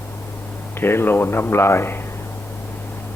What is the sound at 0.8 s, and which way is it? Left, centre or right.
A man's voice, left.